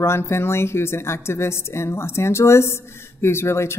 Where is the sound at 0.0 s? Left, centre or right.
Left.